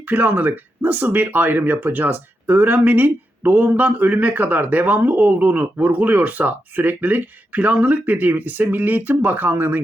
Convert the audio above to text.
Planlılık. Nasıl bir ayrım yapacağız? Öğrenmenin doğumdan ölüme kadar devamlı olduğunu vurguluyorsa süreklilik, planlılık dediğimiz ise Milli Eğitim Bakanlığı'nın